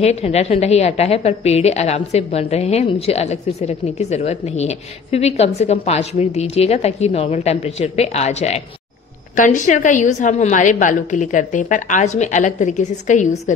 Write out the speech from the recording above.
है। ठंडा ठंडा ही आटा है पर पेड़े आराम से बन रहे हैं, मुझे अलग से इसे रखने की जरूरत नहीं है। फिर भी कम से कम 5 मिनट दीजिएगा ताकि नॉर्मल टेम्परेचर पे आ जाए। कंडीशनर का यूज हम हमारे बालों के लिए करते हैं, पर आज मैं अलग तरीके से इसका यूज कर।